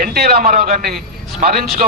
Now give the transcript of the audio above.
NT Ramarao గారిని స్మరించుకో.